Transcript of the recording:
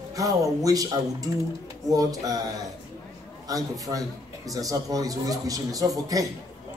How I wish I would do what Uncle Frank, Mr. Sapon, is always pushing me. So for Ken.